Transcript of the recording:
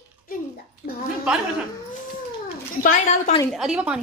पानी डालो, पानी अरे पानी।